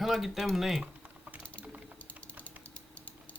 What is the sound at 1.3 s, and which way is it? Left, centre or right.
Typing, right.